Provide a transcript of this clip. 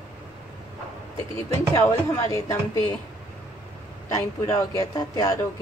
तकरीबन चावल हमारे दम पे टाइम पूरा हो गया था, तैयार हो गए।